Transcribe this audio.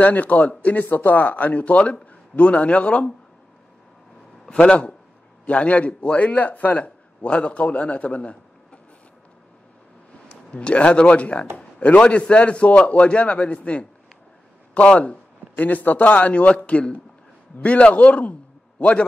الثاني قال إن استطاع أن يطالب دون أن يغرم فله، يعني يجب، وإلا فلا. وهذا القول أنا أتبناه، هذا الوجه يعني. الوجه الثالث هو وجامع بين الاثنين، قال إن استطاع أن يوكل بلا غرم وجب.